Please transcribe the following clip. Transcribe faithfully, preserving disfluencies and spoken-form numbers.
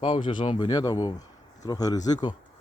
Bał się, że on by nie dał, bo trochę ryzyko.